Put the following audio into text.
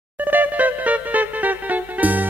(no speech)